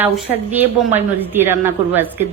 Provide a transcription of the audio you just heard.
লাউ শাক দিয়ে বোম্বাই মরিচ দিয়ে রান্না করবো আজকে।